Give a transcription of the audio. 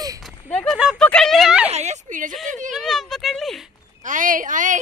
देखो ना, पकड़ लिया। हाईएस्ट स्पीड है जो। हम पकड़ लिए। आए आए।